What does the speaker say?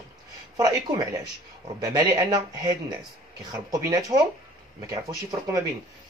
في رأيكم علاش؟ ربما لأن هاد الناس كيخربقوا بيناتهم، ما كيعرفوش يفرقوا ما بين.